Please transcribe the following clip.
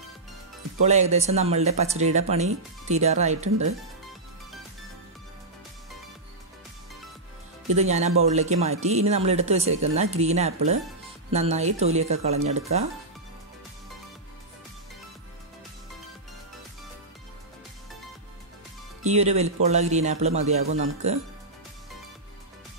ഇപ്പോൾ ഏകദേശം നമ്മളുടെ പച്ചടിയുടെ പണി തീരാറായിട്ടുണ്ട്. ഇത് ഞാൻ ആ ബൗളിലേക്ക് മാറ്റി. ഇനി നമ്മൾ എടുത്തു വെച്ചേക്കുന്ന ഗ്രീൻ ആപ്പിൾ നന്നായി തൊലിയൊക്കെ കളഞ്ഞെടുക്കുക. ഈ ഒരു വലിപ്പമുള്ള ഗ്രീൻ ആപ്പിൾ മതിയാകും നമുക്ക്.